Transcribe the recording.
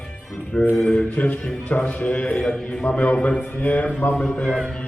W ciężkim czasie, jaki mamy obecnie, mamy taki